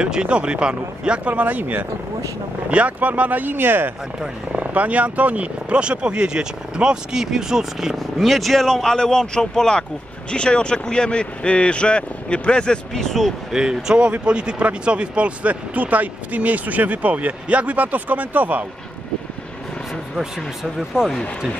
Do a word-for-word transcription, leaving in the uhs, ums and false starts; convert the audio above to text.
Dzień dobry panu. Jak pan ma na imię? Jak pan ma na imię? Antoni. Panie Antoni, proszę powiedzieć, Dmowski i Piłsudski nie dzielą, ale łączą Polaków. Dzisiaj oczekujemy, że prezes PiSu, czołowy polityk prawicowy w Polsce, tutaj w tym miejscu się wypowie. Jakby pan to skomentował? Zobaczymy, co wypowie w tej